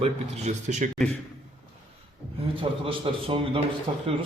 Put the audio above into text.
Bitireceğiz. Teşekkür ederim. Evet arkadaşlar, son vidamızı takıyoruz.